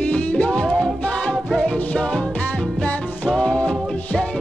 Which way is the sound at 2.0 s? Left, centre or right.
Left.